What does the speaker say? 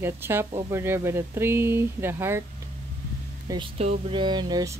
Got chopped over there by the tree, the heart. There's two over there, and there's